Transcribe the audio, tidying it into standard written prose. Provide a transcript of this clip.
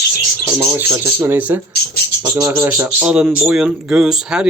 Parmağımı çıkartacaktım da neyse. Bakın arkadaşlar, alın, boyun, göğüs her